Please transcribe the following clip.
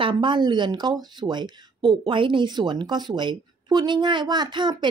ตามบ้านเรือนก็สวย ปลูกไว้ในสวนก็สวย พูดง่ายๆว่าถ้าเป็น